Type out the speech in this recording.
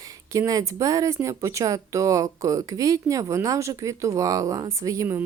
Кінець березня, початок квітня вона вже квітувала своїми.